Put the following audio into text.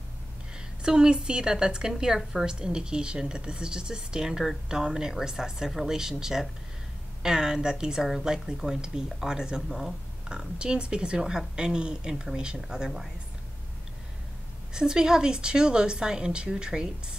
So when we see that, that's going to be our first indication that this is just a standard dominant recessive relationship and that these are likely going to be autosomal genes because we don't have any information otherwise. Since we have these two loci and two traits,